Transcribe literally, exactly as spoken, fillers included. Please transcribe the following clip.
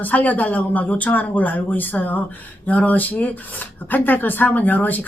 살려달라고 막 요청하는 걸로 알고 있어요. 여럿이 펜타클 삼은 여럿이.